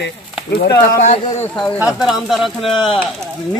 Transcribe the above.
नुसतं आम्ही खासदार आमदाराकडं.